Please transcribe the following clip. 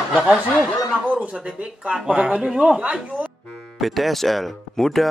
Lah kasih. Ya lemah urung sertifikat. Pakai melu yo. Ya ayo. BTSL, muda.